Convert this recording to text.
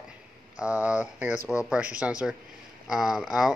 I think that's oil pressure sensor, out.